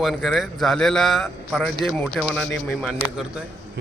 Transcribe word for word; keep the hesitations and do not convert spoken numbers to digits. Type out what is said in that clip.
करे झालेला पराजय मोठ्या मनाने मी मान्य करतोय.